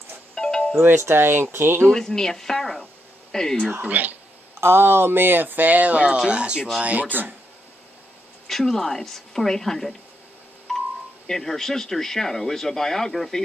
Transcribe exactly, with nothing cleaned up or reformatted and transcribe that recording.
Who is Diane Keaton? Who is Mia Farrow? Hey, you're correct. Oh, Mia Farrow. Player two, it's That's right. your turn. True Lives, four eight hundred. In Her Sister's Shadow is a biography.